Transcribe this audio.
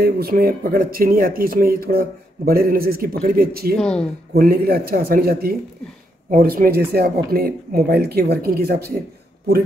उसमें पकड़ अच्छी नहीं आती, इसमें ये थोड़ा बड़े रहने से इसकी पकड़ भी अच्छी है, खोलने के लिए अच्छा आसानी जाती है। और इसमें जैसे आप अपने मोबाइल के वर्किंग के हिसाब से पूरे।